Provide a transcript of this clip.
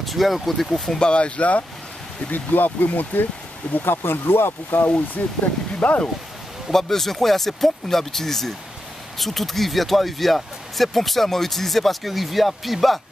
Natirèl kote ke w fon baraj la, epi dlo a ap remonte, epi w ka pran dlo a pou w ka awoze tè ki pi ba yo. Ou pa bezwen kounye a se ponp moun yo ap itilize. Sou tout rivyè, 3 rivyè a, se ponp sèlman yo itilize paske rivyè a pi ba.